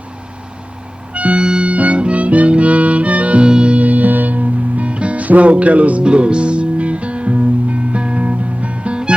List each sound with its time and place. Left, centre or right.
1.1 s music: right
3.4 s music: right
3.8 s music: right
6.0 s music: right